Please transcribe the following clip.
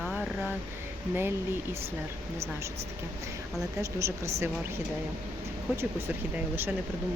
Тіара Неллі Іслер. Не знаю, що це таке, але теж дуже красива орхідея. Хочу якусь орхідею, лише не придумаю.